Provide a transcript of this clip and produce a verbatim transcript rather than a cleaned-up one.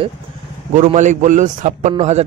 গরু মালিক বলল ছাপ্পান্ন হাজার।